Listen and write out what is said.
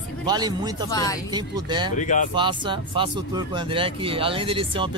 Vale muito a pena. Quem puder, Obrigado. Faça o tour com o André, que além dele ser uma